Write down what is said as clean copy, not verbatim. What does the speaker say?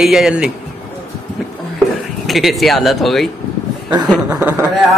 जल्दी। कैसी हालत हो गई।